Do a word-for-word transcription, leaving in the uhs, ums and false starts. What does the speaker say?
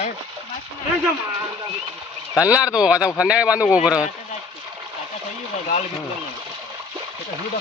चालणार तो आता संध्याकाळी बांधू गो परत.